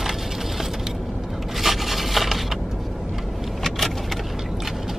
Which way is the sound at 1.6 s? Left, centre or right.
Centre.